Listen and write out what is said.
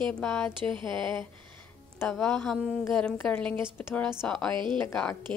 के बाद जो है तवा हम गरम कर लेंगे, इस पर थोड़ा सा ऑयल लगा के।